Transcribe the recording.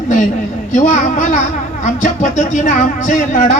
नाही किंवा आम्हाला आमच्या पद्धतीने आमचे लढा.